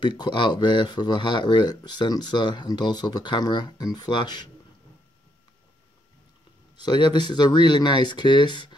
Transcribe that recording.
Big cut out there for the heart rate sensor and also the camera and flash. So yeah, this is a really nice case.